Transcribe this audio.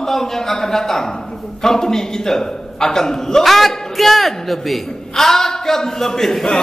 Tahun yang akan datang, company kita akan lebih. Akan lebih. Akan lebih.